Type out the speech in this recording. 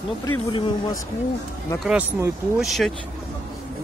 Но прибыли мы в Москву на Красную площадь.